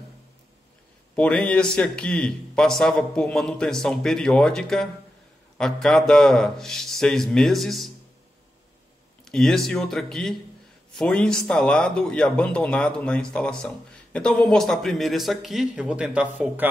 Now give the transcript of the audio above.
Porém, esse aqui passava por manutenção periódica a cada 6 meses. E esse outro aqui foi instalado e abandonado na instalação. Então, vou mostrar primeiro esse aqui. Eu vou tentar focar.